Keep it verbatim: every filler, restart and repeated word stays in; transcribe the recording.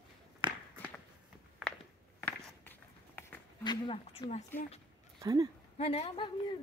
Nima kuchuk emasmi? Qani? Mana, mana bu yerda.